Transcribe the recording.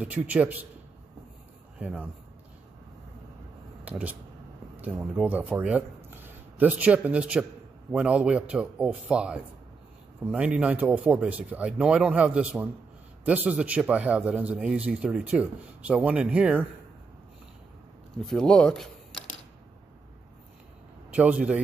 The two chips, hang on. I just didn't want to go that far yet. This chip and this chip went all the way up to 05. From 99 to 04, basically. I know I don't have this one. This is the chip I have that ends in AZ32. So I went in here. If you look, it tells you the